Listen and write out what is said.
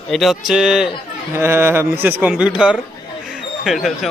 এটা হচ্ছে Mrs computer, এটা হচ্ছে।